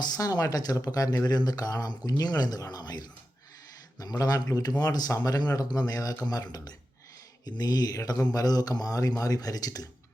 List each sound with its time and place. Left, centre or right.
0.0 s speech: left